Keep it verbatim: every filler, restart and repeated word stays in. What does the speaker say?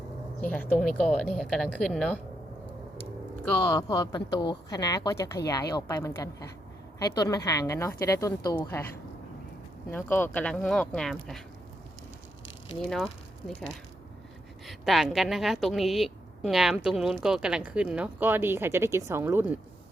นี่ค่ะ ตรงนี้ก็นี่ค่ะกำลังขึ้นเนาะ ก็พอมันโตคะน้าก็จะขยายออกไปเหมือนกันค่ะ ให้ต้นมันห่างกันเนาะจะได้ต้นโตค่ะ แล้วก็กำลังงอกงามค่ะ นี่เนาะนี่ค่ะ ต่างกันนะคะ ตรงนี้งามตรงนู้นก็กำลังขึ้นเนาะก็ดีค่ะจะได้กินสองรุ่น